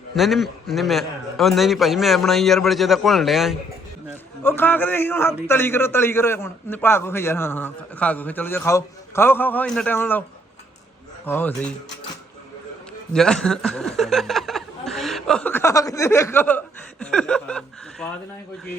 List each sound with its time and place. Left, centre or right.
0.2 s a man's voice: centre
11.3 s speech: centre
13.1 s speech: centre